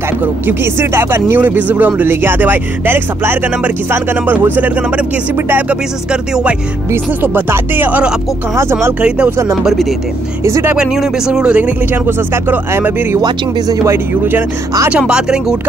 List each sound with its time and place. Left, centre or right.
0.5 s speech: right
7.2 s speech: right
10.8 s speech: centre
12.4 s speech: right
14.9 s speech: centre